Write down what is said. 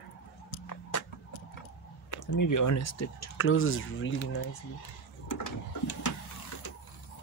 Let me be honest, it closes really nicely.